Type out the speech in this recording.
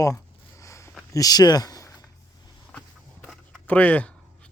І ще при.